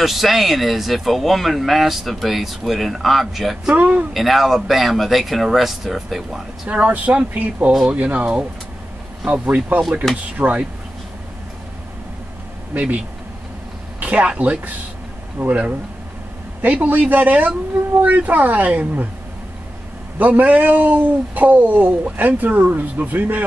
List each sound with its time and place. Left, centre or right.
0.0 s speech: centre
3.7 s speech: right
4.1 s speech: centre
6.7 s speech: right
12.7 s speech: right
20.2 s speech: right